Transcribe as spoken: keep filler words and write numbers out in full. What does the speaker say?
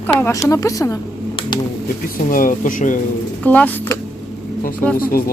Кава, що написано? Ну, написано то, что Клас. Классно. Класс.